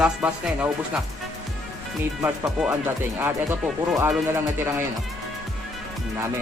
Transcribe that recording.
Last bus na yun, naubos na. Mid-March pa po ang dating. At ito po, puro alo na lang natira ngayon. Oh. Ang dami.